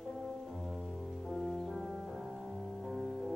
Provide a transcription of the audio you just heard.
(no speech)